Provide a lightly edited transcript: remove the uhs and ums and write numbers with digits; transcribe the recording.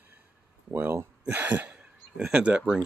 Well, that brings